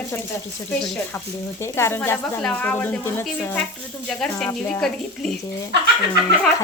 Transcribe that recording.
छोटे छोटे छोटे छोटे थापले होते, कारण जास्त झालं नको, दोन तीनच फॅक्टरी तुमच्या घरच्यांनी आपल्या विकत घेतली. म्हणजे.